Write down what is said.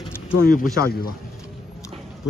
终于不下雨了。不。